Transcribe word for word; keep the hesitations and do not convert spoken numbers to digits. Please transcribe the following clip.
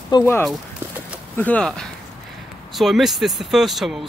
Oh wow, look at that. So I missed this the first time I was